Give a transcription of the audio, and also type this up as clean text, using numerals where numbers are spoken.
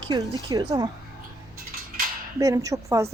Dikiyoruz dikiyoruz ama benim çok fazla.